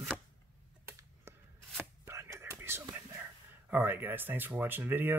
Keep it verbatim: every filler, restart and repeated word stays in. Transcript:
But I knew there'd be some in there. All right, guys, thanks for watching the video.